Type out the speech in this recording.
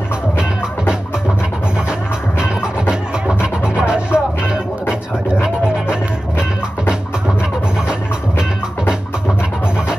I don't want to be tied down.